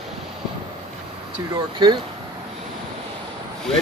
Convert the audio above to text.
Two-door coupe.